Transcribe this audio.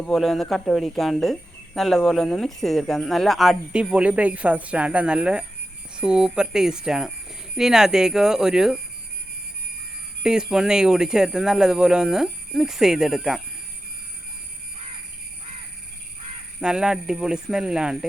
പോലെ ഒന്ന് കട്ട പിടിക്കാണ്ട് നല്ലപോലെ ഒന്ന് മിക്സ് ചെയ്തെടുക്കാം. നല്ല അടിപൊളി ബ്രേക്ക്ഫാസ്റ്റാണ് കേട്ടോ. നല്ല സൂപ്പർ ടേസ്റ്റാണ്. ഇതിനകത്തേക്ക് ഒരു ടീസ്പൂൺ നെയ്യ് കൂടി ചേർത്ത് നല്ലതുപോലെ ഒന്ന് മിക്സ് ചെയ്തെടുക്കാം. നല്ല അടിപൊളി സ്മെല്ലാണ്.